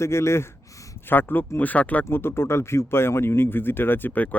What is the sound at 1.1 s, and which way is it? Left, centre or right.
Speech, left.